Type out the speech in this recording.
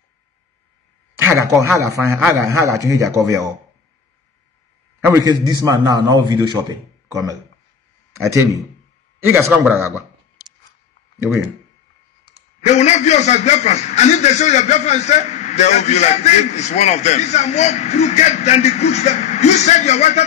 Ha ga-akọ, ha ga-afa, ha ga-achọ ihe eji akọva ya up. Ha nwere ike this man now video shopping ka o mere. I tell you, ị ga-asịkwa m gwara gị agwa. They will not view us as Biafrans. And if they show you Biafrans, say, they will be like, this is one of them. These are more crooked than the crooks that you said you wanted.